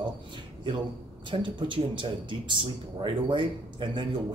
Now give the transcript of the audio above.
It'll tend to put you into a deep sleep right away, and then you'll